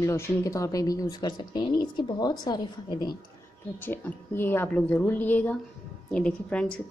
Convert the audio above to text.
Lotion के तौर पे भी यूज़ कर सकते हैं, यानी इसके बहुत सारे फ़ायदे हैं। तो अच्छे ये आप लोग ज़रूर लीजिएगा। ये देखिए फ्रेंड्स।